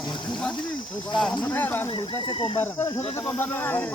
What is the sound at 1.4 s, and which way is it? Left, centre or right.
Speech, left.